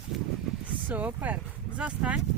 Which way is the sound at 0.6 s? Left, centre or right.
Centre.